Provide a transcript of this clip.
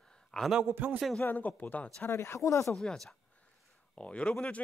안 하고 평생 후회하는 것보다 차라리 하고 나서 후회하자. 여러분들 중에